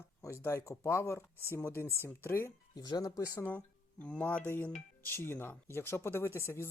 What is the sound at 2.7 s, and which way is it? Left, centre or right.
Speech, left.